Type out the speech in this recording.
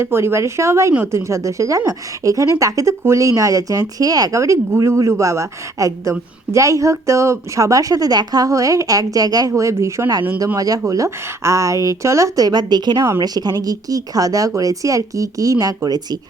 পরিবারের সবাই নতুন সদস্য জানো, এখানে তাকে তো কোলেই নেওয়া যাচ্ছে না, সে একেবারে গুলুগুলু বাবা একদম। যাই হোক, তো সবার সাথে দেখা হয়ে এক জায়গায় হয়ে ভীষণ আনন্দ মজা হলো। আর চলো তো এবার দেখে নাও আমরা সেখানে গিয়ে কী খাওয়া দাওয়া করেছি আর কি কি না করেছি।